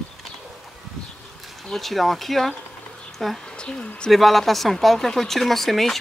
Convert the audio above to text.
Vou tirar um aqui, ó. Tá. Levar lá pra São Paulo, que eu tiro uma semente.